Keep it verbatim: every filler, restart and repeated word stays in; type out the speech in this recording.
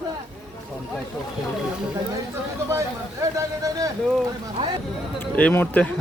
এই মুহূর্তে।